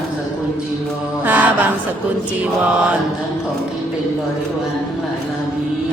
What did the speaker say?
สกุลจีวร ผ้าบังสุกุลจีวร ทั้งของที่เป็นบริวารทั้งหลายเหล่านี้